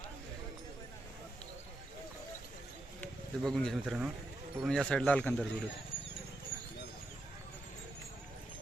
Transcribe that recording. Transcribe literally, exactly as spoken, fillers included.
हे बघून घ्या मित्रांनो, पूर्ण या साईड लाल कंधार जोड.